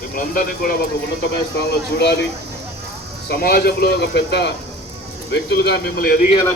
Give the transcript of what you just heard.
మిమ్మల్ని అందరినీ కూడా ఒక ఉన్నతమైన స్థానంలో చూడాలి. సమాజంలో ఒక పెద్ద వ్యక్తులుగా మిమ్మల్ని ఎదిగేలా.